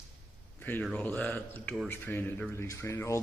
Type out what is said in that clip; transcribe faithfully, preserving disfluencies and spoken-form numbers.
Painted all that, the doors painted, everything's painted. All